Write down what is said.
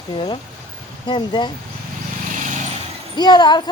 Yapıyorum. Hem de bir ara.